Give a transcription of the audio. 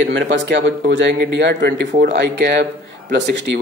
तो मेरे पास क्या हो जाएंगे DR 24 i cap plus 61।